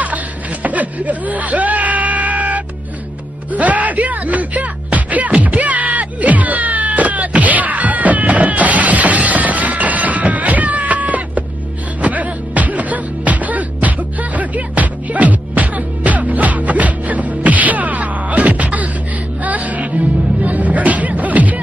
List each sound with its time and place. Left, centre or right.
0.0 s snicker: right
3.5 s music: right